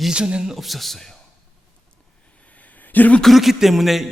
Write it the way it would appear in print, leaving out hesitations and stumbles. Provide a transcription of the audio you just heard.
이전에는 없었어요. 여러분, 그렇기 때문에